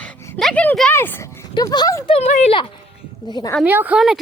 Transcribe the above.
দেখেন গাইস, একটু ফালতু মহিলা। দেখেন, আমি এখন।